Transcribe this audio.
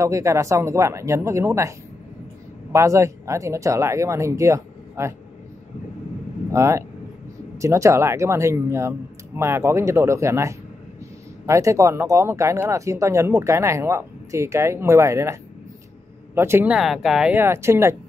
Sau khi cài đặt xong thì các bạn lại nhấn vào cái nút này 3 giây. Đấy, thì nó trở lại cái màn hình kia. Đây. Đấy. Thì nó trở lại cái màn hình mà có cái nhiệt độ điều khiển này. Đấy, thế còn nó có một cái nữa là khi chúng ta nhấn một cái này đúng không ạ? Thì cái 17 đây này, đó chính là cái chênh lệch.